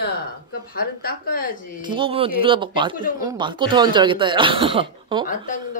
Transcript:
그러니까 발은 닦아야지. 누가 보면 우리가 막 맞고 더 한 줄 알겠다, 야. 어? 안 닦는다.